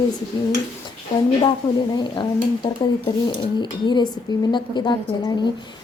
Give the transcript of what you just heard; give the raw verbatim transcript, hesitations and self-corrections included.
Recipe, पण मी दाखवली नाही. नंतर कधीतरी ही ही रेसिपी मी नक्की दाखवेल. आणि.